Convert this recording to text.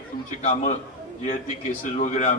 तुमची कामं जी आहेत ती केसेस वगैरे.